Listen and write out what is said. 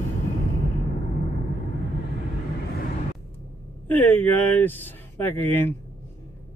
Hey guys, back again.